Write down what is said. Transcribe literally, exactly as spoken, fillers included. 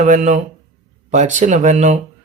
नव्याण्णव पाचशे नव्याण्णव.